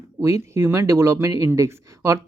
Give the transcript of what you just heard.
With human development index.